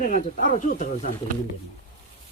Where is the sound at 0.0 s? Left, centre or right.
Left.